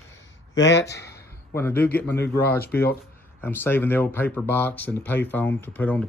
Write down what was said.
That, when I do get my new garage built, I'm saving the old paper box and the payphone to put on the